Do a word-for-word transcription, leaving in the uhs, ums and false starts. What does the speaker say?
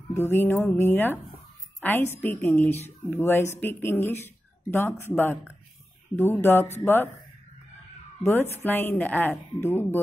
Do we know Meera? I speak English. Do I speak English? Dogs bark. Do dogs bark? Birds fly in the air. Do birds